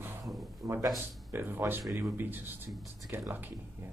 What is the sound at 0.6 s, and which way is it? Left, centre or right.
Speech, right.